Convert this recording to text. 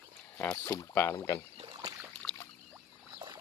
หาสุ่มปลานำกัน